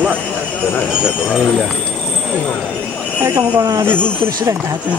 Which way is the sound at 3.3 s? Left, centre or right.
Right.